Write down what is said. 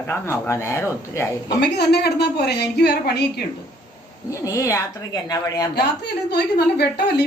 കിടക്കാൻ നോക്കാം, നേരം ഒത്തിരി ആയില്ലേ. അമ്മയ്ക്ക് തന്നെ കിടന്നാ പോരെ, എനിക്ക് വേറെ പണിയൊക്കെ ഉണ്ട്. ഇനി നീ രാത്രിക്ക് എന്നാ പണിയാൻ രാത്രിയല്ലേ നോക്കി നല്ല വെട്ടമല്ലേ.